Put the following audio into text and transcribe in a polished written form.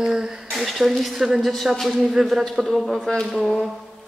Jeszcze listwy będzie trzeba później wybrać podłogowe, bo